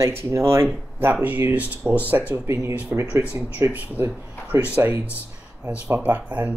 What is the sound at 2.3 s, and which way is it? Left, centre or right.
Speech, right.